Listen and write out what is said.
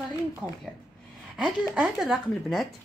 Marine complète. هذا الرقم البنات.